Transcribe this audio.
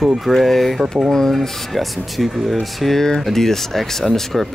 Cool gray, purple ones. Got some tubulars here. Adidas X underscore